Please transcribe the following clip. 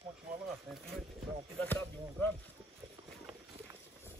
Continua lá na frente, mas não, aqui dá de um, sabe?